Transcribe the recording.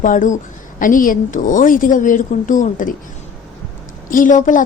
కాపాడు అని ఎంతో ఇదిగా వేడుకుంటూ ఉంటుంది. ఈ లోపల.